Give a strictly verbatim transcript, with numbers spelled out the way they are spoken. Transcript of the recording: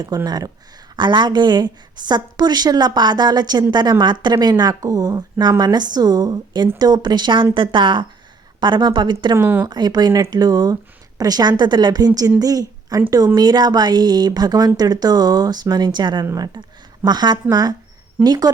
అనుకున్నారు. అలాగే సత్పురుషుల పాదాల చింతన మాత్రమే నాకు నా మనస్సు ఎంతో ప్రశాంతత, పరమ పవిత్రము అయిపోయినట్లు ప్రశాంతత లభించింది అంటూ మీరాబాయి భగవంతుడితో స్మరించారనమాట. మహాత్మా, నీ.